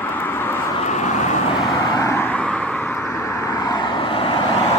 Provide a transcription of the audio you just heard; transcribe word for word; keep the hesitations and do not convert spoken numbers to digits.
(no speech)